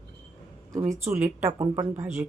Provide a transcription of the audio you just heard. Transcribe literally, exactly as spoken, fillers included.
तुम्ही चुलीत टाकून पण भाजी.